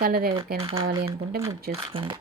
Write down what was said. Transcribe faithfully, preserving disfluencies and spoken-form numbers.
Colour ఎవరికైనా కావాలి అనుకుంటే బుక్ చేసుకోండి.